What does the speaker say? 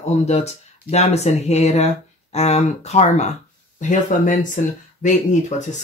Omdat, dames en heren, karma. Heel veel mensen weten niet wat is.